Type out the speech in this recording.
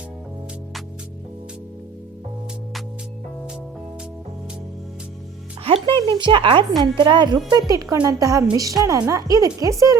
15 ನಿಮಿಷ ಆದ ನಂತರ ರುಬ್ಬೆತ್ತಿಟ್ಕೊಂಡಂತಹ ಮಿಶ್ರಣನ ಇದಕ್ಕೆ ಸೇರಿಸಿ.